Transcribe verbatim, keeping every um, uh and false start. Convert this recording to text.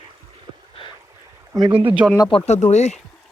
আমি কিন্তু ঝর্ণা পথটা ধরে।